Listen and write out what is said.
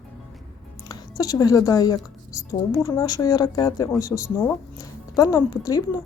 Це ще виглядає як стовбур нашої ракети, ось основа. Тепер нам потрібно